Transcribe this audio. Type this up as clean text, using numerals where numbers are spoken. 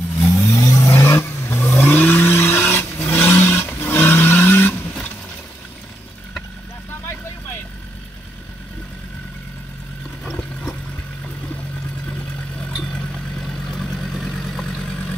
Já está mais meio metro.